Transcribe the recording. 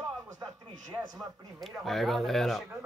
É, galera.